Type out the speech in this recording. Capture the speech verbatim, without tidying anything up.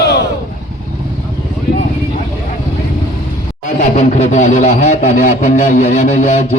आपण खरं तर आलेला आहात आणि आपण या येण्यानं या जे.